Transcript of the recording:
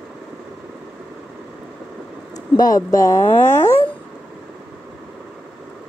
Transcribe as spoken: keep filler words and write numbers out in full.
Baban.